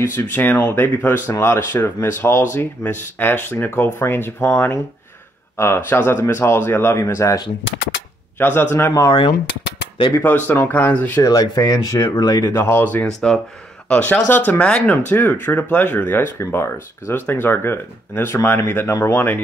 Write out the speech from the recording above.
YouTube channel. They be posting a lot of shit of Miss Halsey, Miss Ashley Nicole Frangipani. Shouts out to Miss Halsey. I love you, Miss Ashley. Shouts out to Nightmarionne. They be posting all kinds of shit, like fan shit related to Halsey and stuff. Shouts out to Magnum, too. True to Pleasure, the ice cream bars, because those things are good. And this reminded me that number one, I need